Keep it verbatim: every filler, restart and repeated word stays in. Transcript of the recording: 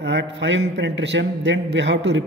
At five millimeter penetration, then we have to.